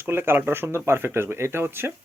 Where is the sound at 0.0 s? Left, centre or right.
Right.